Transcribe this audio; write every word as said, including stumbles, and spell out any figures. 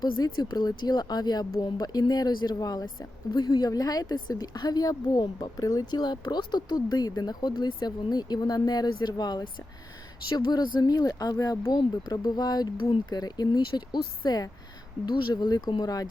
Позицію прилетіла авіабомба і не розірвалася. Ви уявляєте собі, авіабомба прилетіла просто туди, де знаходилися вони, і вона не розірвалася. Щоб ви розуміли, авіабомби пробивають бункери і нищать усе в дуже великому радіусі.